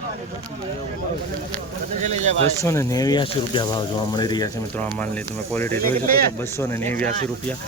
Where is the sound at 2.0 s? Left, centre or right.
Right.